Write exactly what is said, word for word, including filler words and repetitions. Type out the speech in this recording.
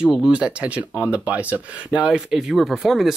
You will lose that tension on the bicep. Now, if, if you were performing this